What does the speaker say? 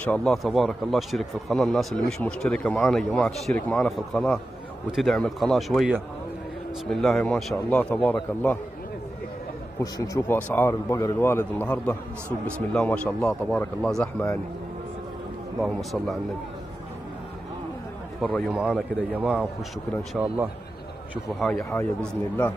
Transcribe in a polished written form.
شاء الله تبارك الله. اشترك في القناة، الناس اللي مش مشتركة معانا يا جماعة تشترك معانا في القناة وتدعم القناة شوية. بسم الله ما شاء الله تبارك الله. خش نشوفوا أسعار البقر الوالد النهاردة. السوق بسم الله ما شاء الله تبارك الله زحمة يعني. اللهم صل على النبي. تفرجوا معانا كده يا جماعة وخشوا كده إن شاء الله شوفوا حاجة حاجة بإذن الله.